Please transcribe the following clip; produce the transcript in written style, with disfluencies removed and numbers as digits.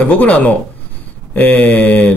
僕らの、